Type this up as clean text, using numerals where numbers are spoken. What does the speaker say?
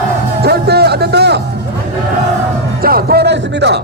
절대 안 된다. 자, 또 하나 있습니다.